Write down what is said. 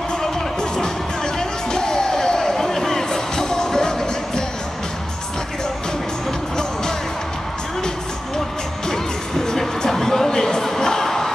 I wanna push up, can I get it? Yeah, everybody throw your hands up. Come on, girl, and get down. Smack it up for me, you're moving all around. Here it is, if you wanna get wicked, put it at the top of your list.